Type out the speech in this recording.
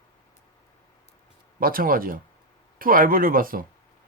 마찬가지야. To RV를 봤어.